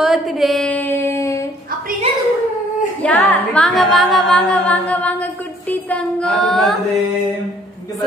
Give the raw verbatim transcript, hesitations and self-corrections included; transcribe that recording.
Birthday. யா, வாங்க வாங்க வாங்க வாங்க வாங்க குட்டி தங்கம்.